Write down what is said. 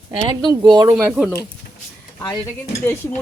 একদম গরম এখনো। আর এটা কিন্তু দেশি।